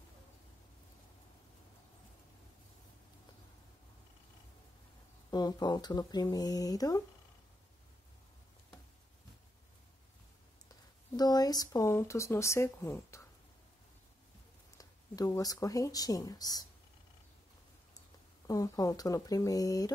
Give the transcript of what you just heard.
Um ponto no primeiro, dois pontos no segundo, duas correntinhas. Um ponto no primeiro.